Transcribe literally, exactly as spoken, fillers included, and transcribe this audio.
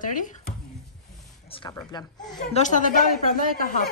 Bateri? S'ka problem. Ndoshta dhe babi prandaj e ka hapur.